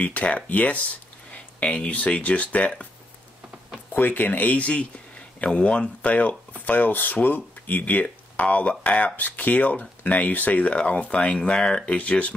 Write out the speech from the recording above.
You tap yes, and you see just that quick and easy. In one fell swoop, you get all the apps killed. Now you see the only thing there is just